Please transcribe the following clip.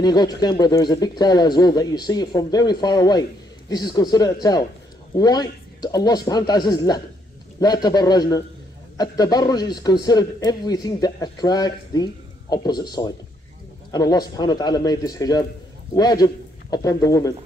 You go to Canberra, there is a big tower as well that you see it from very far away. This is considered a tower. Why? Allah subhanahu wa ta'ala says, La tabarrajna. At-tabarruj is considered everything that attracts the opposite side. And Allah subhanahu wa ta'ala made this hijab wajib upon the woman.